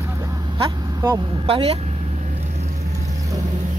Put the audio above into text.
Hah? Oh, pas ni ya?